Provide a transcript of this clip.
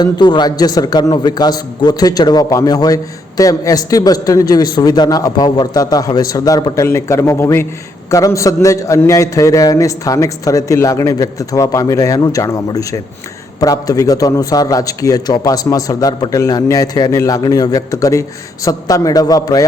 પરંતુ રાજ્ય સરકારનો વિકાસ ગોથે ચડવા પામ્યો હોય તેમ ST bus stand જેવી સુવિધાના અભાવ વર્તાતા હવે સરદાર પટેલની કર્મભૂમિ કરમસદને જ અન્યાય થઈ રહ્યાની સ્થાનિક સ્તરેથી લાગણી વ્યક્ત થવા પામી રહ્યાનું જાણવા મળ્યું છે. પ્રાપ્ત વિગતો અનુસાર રાજકીય ચોપાસમાં સરદાર પટેલને અન્યાય થયાની લાગણીઓ વ્યક્ત કરી સત્તા મેળવવા પ્રયાસ.